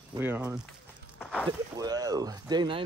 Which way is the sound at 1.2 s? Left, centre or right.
Centre.